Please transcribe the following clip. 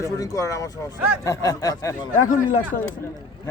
Shooting করার আমার সমস্যা। এখন রিল্যাক্স হয়ে গেছে।